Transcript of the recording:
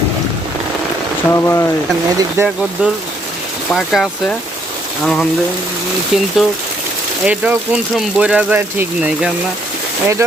সবাই এদিক দিয়ে কদ্দূর পাকা আছে আলহামদুলিল্লাহ, কিন্তু এটাও কোন সময় বইরা যায় ঠিক নেই, কেননা এটা।